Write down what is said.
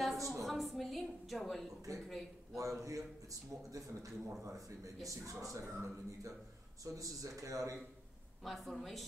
لازم 5 مليم جوا ال grade. While here it's more, definitely more than 3, maybe 6 or 7 millimeter. So this is a Chiari malformation.